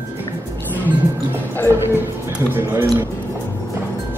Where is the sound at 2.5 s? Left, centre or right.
Right.